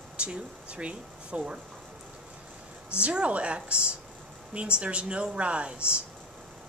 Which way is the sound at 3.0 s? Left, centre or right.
Right.